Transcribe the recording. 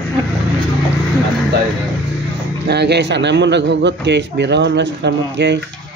Antay na. Na guys, anamon naghugot guys, birahon na sa kamot guys.